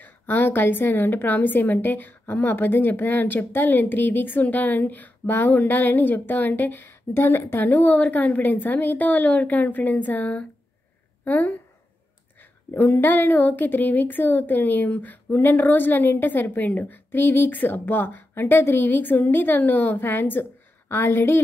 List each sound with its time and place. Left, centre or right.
0.0 s a woman's voice: left
12.7 s a woman's voice: left